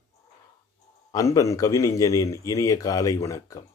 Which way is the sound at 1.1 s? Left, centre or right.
Centre.